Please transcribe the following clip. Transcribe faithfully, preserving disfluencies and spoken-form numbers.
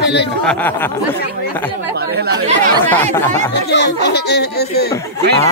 Es que ese.